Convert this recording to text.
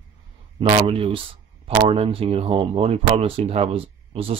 Normal use, powering anything at home. The only problem I seem to have was just